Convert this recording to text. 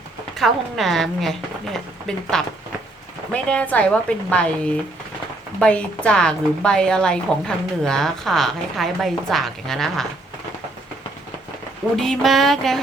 เข้าห้องน้ำไงเนี่ยเป็นตับ ไม่แน่ใจว่าเป็นใบจากหรือใบอะไรของทางเหนือค่ะ คล้ายๆ ใบจากอย่างนั้นนะคะ อูดีมากนะคะ